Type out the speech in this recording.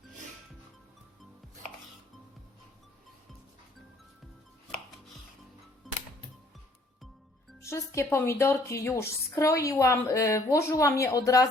Wszystkie pomidorki już skroiłam, włożyłam je od razu.